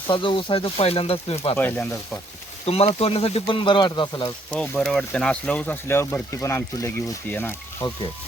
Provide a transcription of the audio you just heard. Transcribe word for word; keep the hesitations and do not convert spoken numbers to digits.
असा जो ऊस आहे तो पहिल्यांदाच तुम्ही पाहता? पहिल्यांदाच पाहतो. तुम्हाला तोडण्यासाठी पण बरं वाटत असेल आज? हो, बरं वाटतं ना. असला ऊस असल्यावर भरती पण आमची लगी होती ना. ओके.